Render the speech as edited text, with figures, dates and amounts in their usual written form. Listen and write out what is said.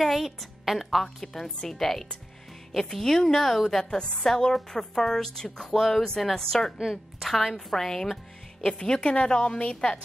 Date and occupancy date. If you know that the seller prefers to close in a certain time frame, if you can at all meet that